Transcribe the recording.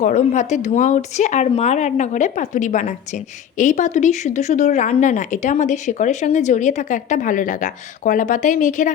গরম ভাতে ধোঁয়া উঠছে আর মা রান্নাঘরে পাতুরি বানাচ্ছেন। এই পাতুরি শুধু শুধু রান্না না, এটা আমাদের শেকড়ের সঙ্গে জড়িয়ে থাকা একটা ভালো লাগা। কলা পাতায় মেখে।